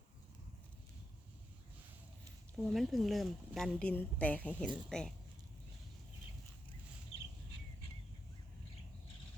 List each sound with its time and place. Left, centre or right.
2.6 s speech: centre